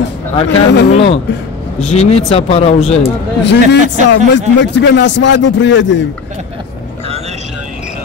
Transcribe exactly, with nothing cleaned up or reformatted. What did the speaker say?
Акай Нурулло, жениться пора уже. Жениться, мы, мы к тебе на свадьбу приедем. Конечно.